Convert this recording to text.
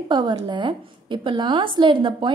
பவரில் இப்போ லாஸ்ட்டில் இருந்த.